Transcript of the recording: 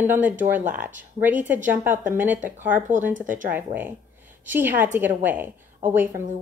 On the door latch, ready to jump out the minute the car pulled into the driveway. She had to get away, away from